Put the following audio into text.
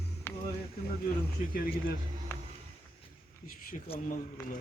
Valla yakında diyorum çöker gider. Hiçbir şey kalmaz buralar.